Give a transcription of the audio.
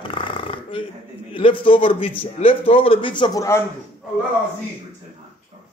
Leftover pizza, leftover pizza for Andrew. الله العظيم.